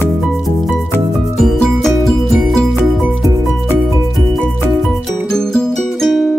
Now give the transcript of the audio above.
(no speech)